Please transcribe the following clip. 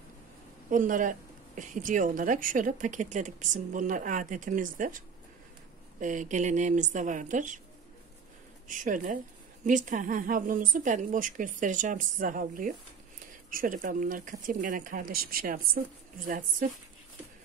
Onlara hediye olarak şöyle paketledik. Bizim bunlar adetimizdir. Geleneğimizde vardır. Şöyle bir tane havlumuzu ben boş göstereceğim size havluyu. Şöyle ben bunları katayım, gene kardeşim şey yapsın, düzeltsin.